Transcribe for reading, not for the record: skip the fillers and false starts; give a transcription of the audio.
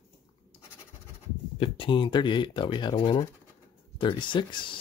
15, 38, thought we had a winner. 36.